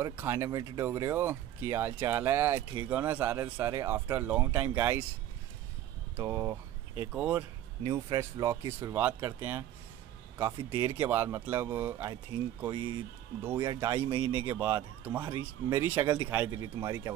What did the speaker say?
और खंड मिट्ठे डोगरेओ, की हाल चाल है? ठीक हो ना सारे सारे? After long time guys, तो एक और new fresh vlog की शुरुआत करते हैं। काफ़ी देर के बाद, मतलब I think कोई 2 या 2.5 महीने के बाद तुम्हारी मेरी शक्ल दिखाई दे रही, तुम्हारी क्या।